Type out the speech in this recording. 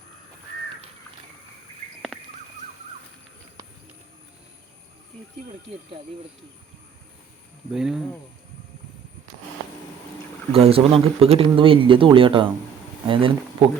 Guys, അപ്പോൾ നമുക്ക് ഇപ്പോൾ കിട്ടിയിരുന്നത് വലിയ തുളിയാട്ടാ. അതെന്തായാലും പൊക്കി.